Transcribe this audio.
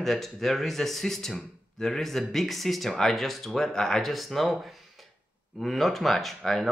That there is a system, there is a big system. I just know not much. I know.